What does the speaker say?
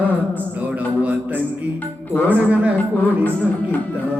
ನೋಡವ್ವ ತಂಗಿ ಕೋಡಗನ ಕೋಳಿ ನುಗ್ಗಿತ್ತ.